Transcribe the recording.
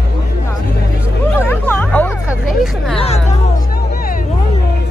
Oh, het gaat regenen.